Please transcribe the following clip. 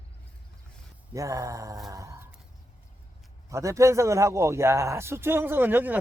야, 다대 편성을 하고, 야, 수초 형성은 여기가.